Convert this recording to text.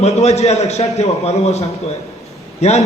महत्वाची आहे, लक्षात ठेवा, वारंवार सांगतोय. या.